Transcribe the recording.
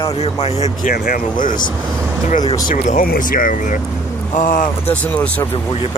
Out here, my head can't handle this. I'd rather go sit with the homeless guy over there. But that's another subject we'll get back.